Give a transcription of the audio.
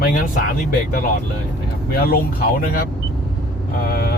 ไม่งั้น3นี่เบรกตลอดเลยนะครับเวลาลงเขานะครับ